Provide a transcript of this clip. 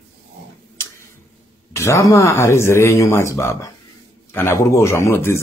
Drama harizi renyu, madzibaba, kana kuriko zvamunodzidza.